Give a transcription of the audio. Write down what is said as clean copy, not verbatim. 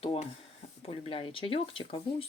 Хто полюбляє чайок чи кавусь.